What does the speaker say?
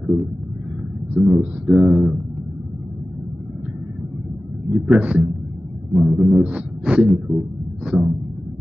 It's the most depressing, well, the most cynical song.